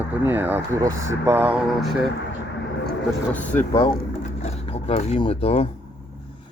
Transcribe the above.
To nie, a tu rozsypało się. Ktoś rozsypał. Poprawimy to.